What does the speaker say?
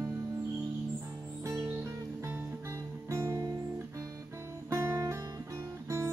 (no speech)